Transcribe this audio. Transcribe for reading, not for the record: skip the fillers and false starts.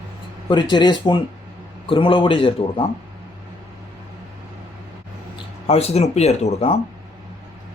ഒരു ചെറിയ സ്പൂൺ കുരുമുളക് പൊടി ചേർത്ത് കൊടുക്കാം. ആവശ്യത്തിന് ഉപ്പ് ചേർത്ത് കൊടുക്കാം.